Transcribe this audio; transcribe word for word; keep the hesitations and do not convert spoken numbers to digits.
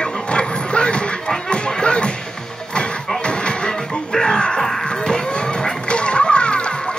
The fight is officially underway. This bout will determine who is the strongest once and for all.